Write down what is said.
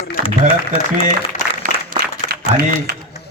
भरत कचवे आणि.